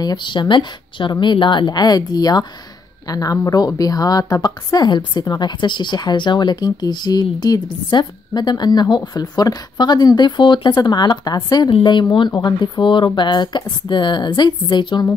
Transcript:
في الشمال التشرميله العادية، يعني نعمرو بها طبق ساهل بسيط ما غيحتاجش شي حاجة، ولكن كيجي لذيذ بزاف مادام انه في الفرن. فغادي نضيفوا 3 معالق عصير الليمون، وغنضيفوا ربع كاس زيت الزيتون.